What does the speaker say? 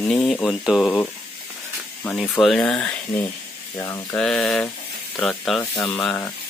Ini untuk manifoldnya, ini yang ke throttle sama